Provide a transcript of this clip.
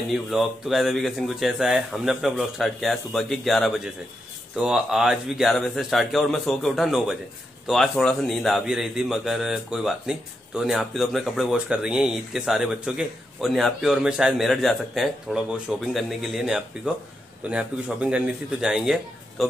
New vlog. तो guys अभी का सीन कुछ ऐसा है, हमने अपना व्लॉग स्टार्ट किया है सुबह के 11 बजे से। तो आज भी 11 बजे से स्टार्ट किया और मैं सो के उठा 9 बजे। तो आज थोड़ा सा नींद आ भी रही थी, मगर कोई बात नहीं। तो न्यापी तो अपने कपड़े वॉश कर रही हैं ईद के सारे बच्चों के, और न्यापी और मैं शायद मेरठ जा सकते हैं थोड़ा बहुत शॉपिंग करने के लिए न्यापी को। तो न्यापी को शॉपिंग करनी थी तो जाएंगे। तो।